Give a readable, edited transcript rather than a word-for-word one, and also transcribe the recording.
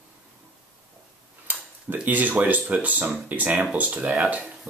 The easiest way to put some examples to that,